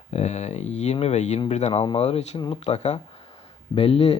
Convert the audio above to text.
20 ve 21'den almaları için mutlaka belli.